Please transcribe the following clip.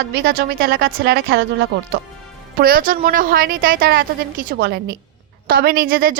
বিঘা জমিতে এলাকার ছেলেরা খেলাধুলা করত। প্রয়োজন মনে হয়নি, তাই তারা এতদিন কিছু বলেননি। তবে নিজেদের।